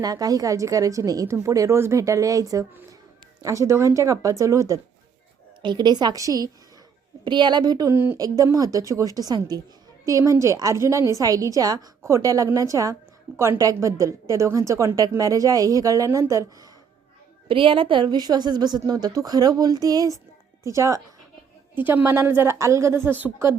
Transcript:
ना काही काळजी करायची नाही, इथून पुढे रोज भेटायला यायचं. असे दोघांच्या गप्पा चालू होतात. इकडे साक्षी प्रियाला भेटून एकदम महत्त्वाची गोष्ट सांगते, ती म्हणजे अर्जुन आणि सायलीच्या खोट्या लग्नाच्या कॉन्ट्रॅक्टबद्दल. त्या दोघांचं कॉन्ट्रॅक्ट मॅरेज आहे हे कळल्यानंतर प्रियाला तर विश्वासच बसत नव्हता. तू खरं बोलतीयस? तिच्या तिच्या मनाला जरा अलगद असं सुखद.